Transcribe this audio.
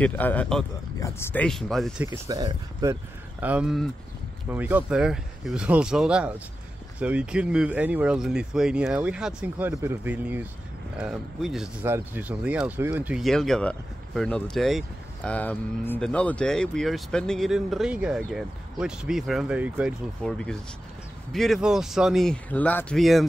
At the station, buy the tickets there. But when we got there, it was all sold out. So we couldn't move anywhere else in Lithuania. We had seen quite a bit of Vilnius. We just decided to do something else. So we went to Jelgava for another day. Another day we are spending it in Riga again, which, to be fair, I'm very grateful for, because it's beautiful, sunny Latvian.